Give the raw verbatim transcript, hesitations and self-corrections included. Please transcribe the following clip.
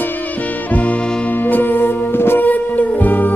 นึกนึกดู